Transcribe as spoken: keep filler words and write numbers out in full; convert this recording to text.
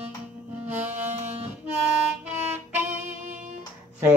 C.